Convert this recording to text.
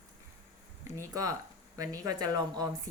อันนี้ก็วันนี้ก็จะลองออม